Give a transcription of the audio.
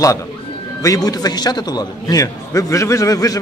Влада. Ви її будете захищати, ту владу? Ні. Ви живете.